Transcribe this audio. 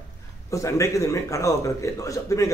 तो संडे के दिन में खड़ा होकर के दो शब्द में।